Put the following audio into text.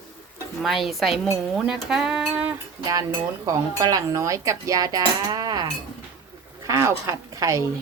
ไม่ใส่หมูนะคะ ด้านโน้นของฝรั่งน้อยกับยาดา ข้าวผัดไข่